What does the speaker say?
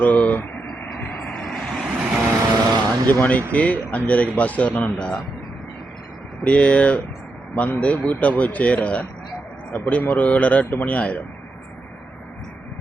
ஒரு 5 மணிக்கு 5:30க்கு பஸ் ஏறணும்டா அப்படியே வந்து வீட்டை போய் சேர எப்படியும் ஒரு 7:30 8 மணி ஆயிடும்.